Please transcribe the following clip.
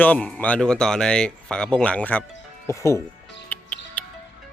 ชมมาดูกันต่อในฝากระโปรงหลังนะครับ โอ้โห